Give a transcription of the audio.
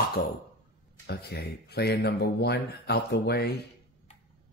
Taco. Okay, player number one out the way.